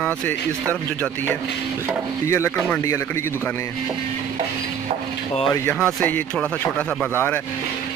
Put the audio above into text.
यहाँ से इस तरफ जो जाती है ये लकड़ मंडी है, लकड़ी की दुकानें हैं। और यहाँ से ये थोड़ा सा छोटा सा बाज़ार है।